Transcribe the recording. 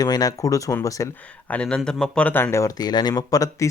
महिना खुडूच होऊन बसेल आणि नंतर मग परत अंड्यावरती येईल आणि मग परत ती.